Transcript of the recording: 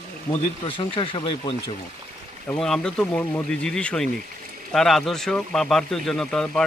মোদির প্রশংসা সবাই পঞ্চমুখ, এবং আমরা তো মোদিজিরই সৈনিক। তার আদর্শ বা ভারতীয় জনতা।